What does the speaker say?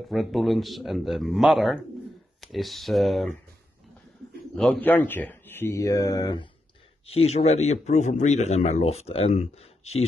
Red Boelens, and the mother is Rood Jantje. She's already a proven breeder in my loft, and she's